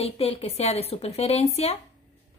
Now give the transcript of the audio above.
Aceite el que sea de su preferencia.